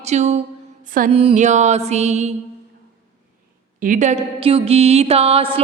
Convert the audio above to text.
സന്യാസി. ഇടയ്ക്കു ഗീതാ.